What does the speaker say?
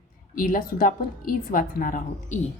ईला सुद्धा आपण ईच वाचणार आहोत, ई.